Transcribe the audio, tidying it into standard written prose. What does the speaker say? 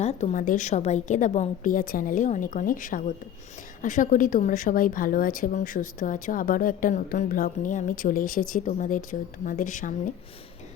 তোমাদের সবাইকে the Bangapriya চ্যানেলে অনেক অনেক স্বাগত। আশা করি তোমরা সবাই ভালো আছো এবং সুস্থ আছো। আবারও একটা নতুন ব্লগ নিয়ে আমি চলে এসেছি তোমাদের সামনে।